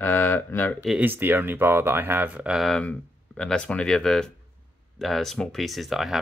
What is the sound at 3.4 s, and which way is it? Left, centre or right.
Speech, centre.